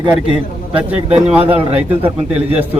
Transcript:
గారికి ప్రత్యేక ధన్యవాదాలు రైతుల తరపున తెలియజేస్తూ.